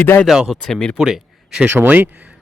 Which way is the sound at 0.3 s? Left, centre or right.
Centre.